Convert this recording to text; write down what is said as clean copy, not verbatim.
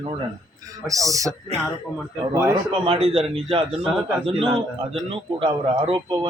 ನೋಡೋಣ. ಬಟ್ ಅವ್ರ ಪತ್ನಿ ಆರೋಪ ಮಾಡ್ತಾರೆ. ಅವರು ಆರೋಪ ಮಾಡಿದ್ದಾರೆ ನಿಜ. ಅದನ್ನು ಕೂಡ ಅವರ ಆರೋಪವನ್ನು.